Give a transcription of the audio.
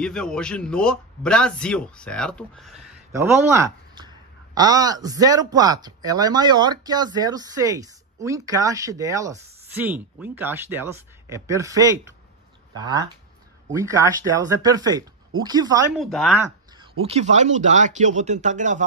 Hoje no Brasil, certo? Então vamos lá. A 04, ela é maior que a 06. O encaixe delas, sim, o encaixe delas é perfeito, tá? O encaixe delas é perfeito. O que vai mudar aqui, eu vou tentar gravar.